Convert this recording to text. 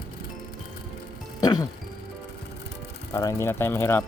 Para hindi na tayo mahirapan.